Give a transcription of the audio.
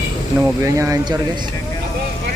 Ini mobilnya hancur guys.